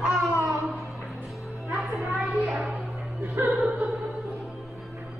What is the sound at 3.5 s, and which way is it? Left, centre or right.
Music, centre.